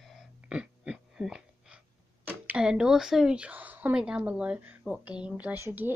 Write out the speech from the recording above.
And also comment down below what games I should get.